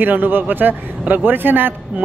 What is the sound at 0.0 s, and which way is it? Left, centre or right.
A man's voice, right.